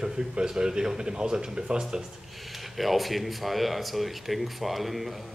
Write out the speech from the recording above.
Verfügbar ist, weil du dich auch mit dem Haushalt schon befasst hast. Ja, auf jeden Fall. Also ich denke vor allem,